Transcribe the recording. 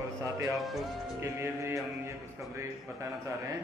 और साथ ही आपको के लिए भी हम ये खुशखबरी बताना चाह रहे हैं।